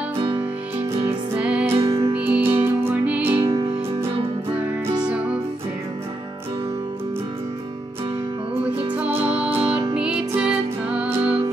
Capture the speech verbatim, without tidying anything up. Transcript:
He's left me no warning, no words of farewell. Oh, he taught me to love.